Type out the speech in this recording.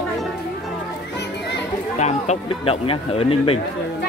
Tam Cốc Bích Động nhá, ở Ninh Bình.